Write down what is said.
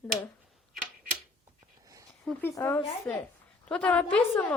Да. Ви А все. Тут написано.